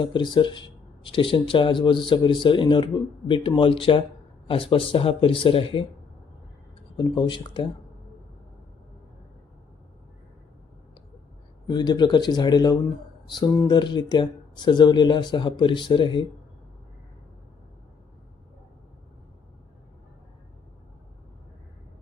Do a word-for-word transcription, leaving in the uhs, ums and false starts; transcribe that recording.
परिसर, स्टेशनच्या आजूबाजूचा परिसर, इनऑर्बिट मॉलच्या आसपासचा हा परिसर आहे. आपण पाहू शकता विविध प्रकारची झाडे लावून सुंदररित्या सजवलेला असा हा परिसर आहे.